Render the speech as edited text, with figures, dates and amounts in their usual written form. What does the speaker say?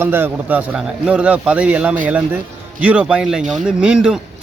குழந்தை கொடுத்தா சொல்கிறாங்க. இன்னொரு தடவை பதவி எல்லாமே இழந்து 0 பாயிண்டில் இங்கே வந்து மீண்டும்.